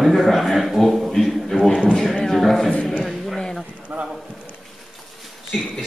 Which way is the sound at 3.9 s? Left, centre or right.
Right.